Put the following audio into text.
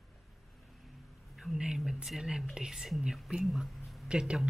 Hôm nay mình sẽ làm tiệc sinh nhật bí mật cho chồng.